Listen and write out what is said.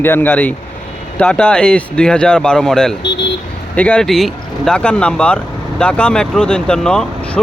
Indian গাড়ি tata S 2012 model. এই গাড়িটি ঢাকার নাম্বার, ঢাকা মেট্রো 55।